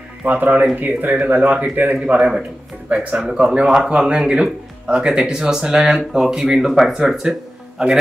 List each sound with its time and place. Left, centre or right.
0.3 s speech: right
3.5 s speech: centre